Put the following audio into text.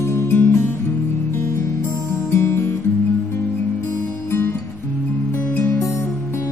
(no speech)